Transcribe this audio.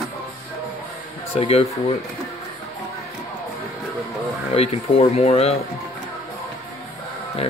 Say go for it. Or you can pour more out. There.